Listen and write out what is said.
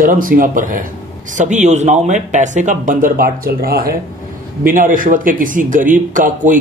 चरम सीमा पर है। सभी योजनाओं में पैसे का बंदरबाट चल रहा है। बिना रिश्वत के किसी गरीब का कोई